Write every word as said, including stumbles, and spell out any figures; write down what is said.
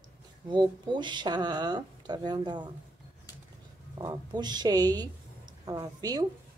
Vou puxar, tá vendo, ó? Ó, puxei, olha lá, viu?